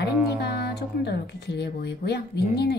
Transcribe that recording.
아랫니가 조금 더 이렇게 길게 보이고요. 윗니는.